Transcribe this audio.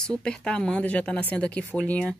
Super tá amando, já tá nascendo aqui folhinha.